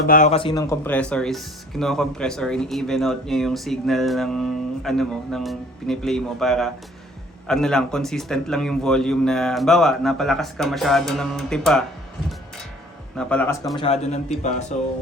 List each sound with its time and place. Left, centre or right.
0.1 s speech: left; by 11.9 s centre
13.1 s a man's voice: centre; by 14.9 s left